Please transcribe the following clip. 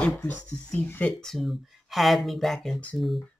Empress to see fit to have me back into